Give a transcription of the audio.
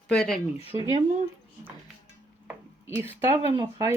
Перемішуємо і ставимо, хай.